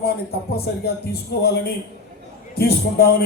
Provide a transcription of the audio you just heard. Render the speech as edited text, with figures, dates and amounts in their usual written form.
తప్పనిసరిగా తీసుకోవాలని తీసుకుంటామని.